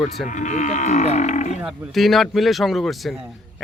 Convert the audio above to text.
করছেন? এইটা তিনটা, তিন হাট মিলে। তিন হাট মিলে সংগ্রহ করছেন। হ্যাঁ।